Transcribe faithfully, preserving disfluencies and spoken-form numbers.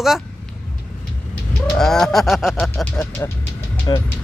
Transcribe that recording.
Ka?